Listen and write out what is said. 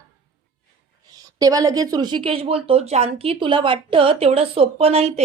तेव्हा लगेच ऋषिकेश बोलतो, जानकी, तुला वाटतं तेवढं सोपं नाही ते.